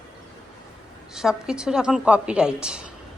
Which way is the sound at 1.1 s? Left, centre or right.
Centre.